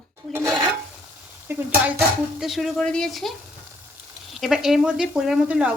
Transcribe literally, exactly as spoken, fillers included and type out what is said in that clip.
খুলে নেব। দেখুন, জলটা ফুটতে শুরু করে দিয়েছে। এবার এর মধ্যে পরিমাণ মতো লবণ।